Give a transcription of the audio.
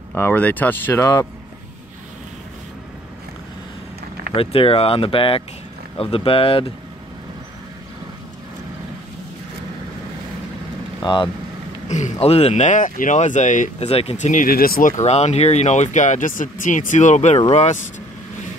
Where they touched it up. Right there on the back of the bed. Other than that, you know, as I continue to just look around here, you know, we've got just a teensy little bit of rust.